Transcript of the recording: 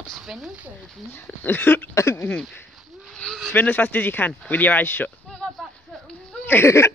Spinning for ages. Spin as fast as you can with your eyes shut. Wait, my back's hurt.